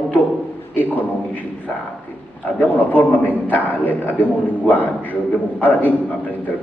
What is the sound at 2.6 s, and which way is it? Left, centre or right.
A man's voice, left.